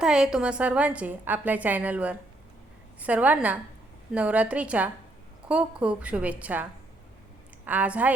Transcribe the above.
आहे तुम्हा सर्वांचे आपल्या चॅनलवर. सर्वांना नवरात्रीच्या खूप खूप शुभेच्छा. आज आहे.